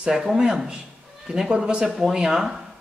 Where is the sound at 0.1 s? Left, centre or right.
Centre.